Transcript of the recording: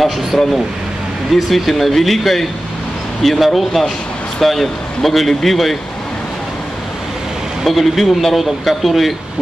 Нашу страну действительно великой, и народ наш станет боголюбивым народом, который